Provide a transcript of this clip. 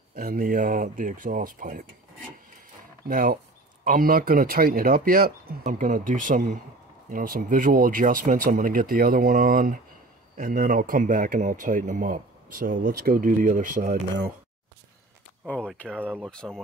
and the exhaust pipe. Now, I'm not going to tighten it up yet. I'm going to do some visual adjustments. I'm going to get the other one on, and then I'll come back and I'll tighten them up. So let's go do the other side now. Holy cow, that looks so much